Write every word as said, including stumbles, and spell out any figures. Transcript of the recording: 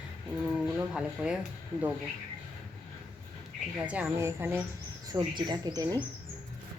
উনুনগুলো ভালো করে দেবো। ঠিক আছে, আমি এখানে সবজিটা কেটে নিই।